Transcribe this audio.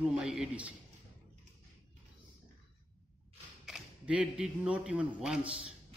Through my ADC. They did not even once.